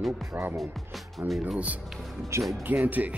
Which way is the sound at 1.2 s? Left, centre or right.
Right.